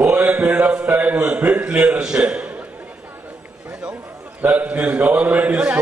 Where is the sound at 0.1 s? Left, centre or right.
Right.